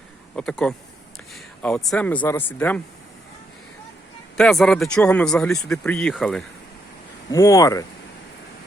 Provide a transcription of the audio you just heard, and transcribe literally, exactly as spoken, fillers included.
Отако. А оце ми зараз йдемо. Те, заради чого ми взагалі сюди приїхали. Море.